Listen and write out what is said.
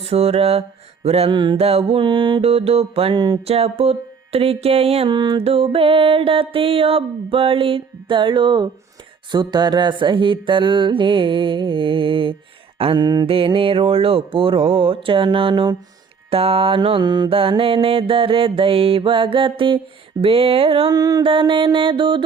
ಸುರ ವೃಂದವುಂಡುದು ಪಂಚಪುತ್ರಿಕೆಯೆಂದು ಬೇಡತಿಯೊಬ್ಬಳಿದ್ದಳು ಸುತರ ಸಹಿತಲ್ಲಿ. ಅಂದಿನಿರುಳು ಪುರೋಚನನು ತಾನೊಂದ ನೆನೆದರೆ ದೈವಗತಿ ಬೇರೊಂದ ನೆನೆದುದು.